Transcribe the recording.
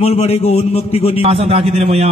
बढेको उन्मुक्तिको आसन राखिदिने म यहाँ।